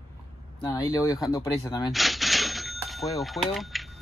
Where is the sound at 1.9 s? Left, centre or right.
Centre.